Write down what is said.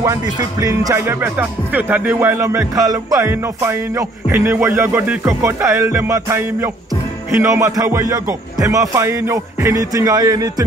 One discipline, child, you better. State of the wild and make all buy no find you. Anywhere you go, the crocodile, them a time you. It no matter where you go, them a find you. Anything or anything.